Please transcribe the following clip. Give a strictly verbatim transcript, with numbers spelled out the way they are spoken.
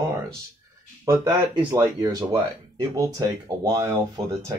Mars. But that is light years away. It will take a while for the